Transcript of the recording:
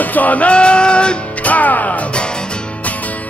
Cab.